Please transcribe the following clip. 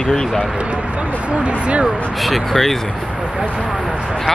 Degrees out here. 40 0. Shit crazy. How